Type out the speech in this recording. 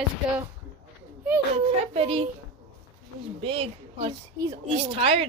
Let's go. Look, hi, Betty. He's big. He's tired.